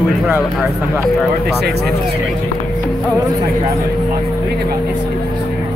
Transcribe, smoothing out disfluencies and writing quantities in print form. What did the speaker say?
We put our sunglasses. Or if they say it's interesting. Oh, what was I grabbing? What do you think about it's interesting?